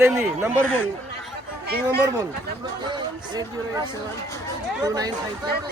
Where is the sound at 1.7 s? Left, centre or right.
Right.